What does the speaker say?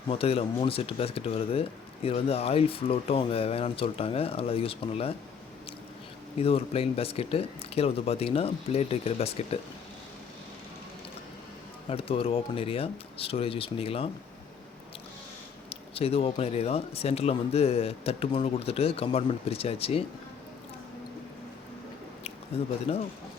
மொத்தம் இதில் 3 set basket வருது. இது வந்து ஆயில் ஃபுல்லோட்டும் அவங்க வேணான்னு சொல்லிட்டாங்க, அதில் அதை யூஸ் பண்ணலை. இது ஒரு ப்ளைன் பேஸ்கெட்டு. கீழே வந்து பார்த்திங்கன்னா பிளேட் வைக்கிற பேஸ்கெட்டு. அடுத்து ஒரு open area, storage use பண்ணிக்கலாம். ஸோ இது ஓப்பன் ஏரியா தான். சென்டரில் வந்து தட்டு மண்ணு கொடுத்துட்டு கம்பார்ட்மெண்ட் பிரித்தாச்சு. வந்து பார்த்திங்கன்னா.